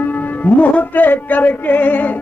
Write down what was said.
منهن تي ڪر ڪي.